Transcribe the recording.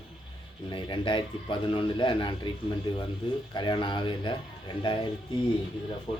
இன்னும் 2011 நான் ட்ரீட்மெண்ட்டு வந்து கல்யாணம் ஆகலை. 2000 இதில்.